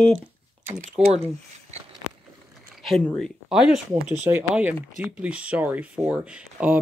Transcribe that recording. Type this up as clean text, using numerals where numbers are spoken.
It's Gordon. Henry, I just want to say I am deeply sorry for,